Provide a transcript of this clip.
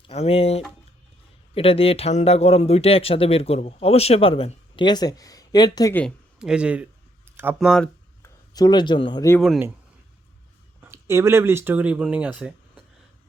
আমি এটা দিয়ে ঠান্ডা গরম দুইটা একসাথে বের করব, অবশ্যই পারবেন, ঠিক আছে। এর থেকে এই যে আপনার চুলের জন্য rebonding available stock rebonding আছে।